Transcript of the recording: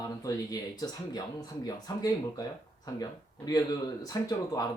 또 얘기가 있죠. 삼경. 삼경이 뭘까요? 삼경. 우리가 그 상적으로 또